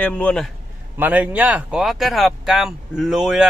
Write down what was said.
Êm luôn này. Màn hình nhá, có kết hợp cam lùi này.